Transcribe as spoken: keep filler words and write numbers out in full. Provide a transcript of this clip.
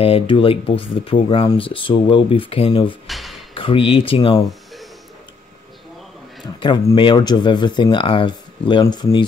Uh, do like both of the programs, so we'll be kind of creating a kind of merge of everything that I've learned from these.